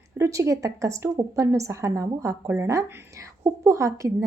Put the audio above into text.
ರುಚಿಗೆ ತಕ್ಕಷ್ಟು ಉಪ್ಪನ್ನು ಸಹ ನಾವು ಹಾಕ್ಕೊಳ್ಳೋಣ. ಉಪ್ಪು ಹಾಕಿದ.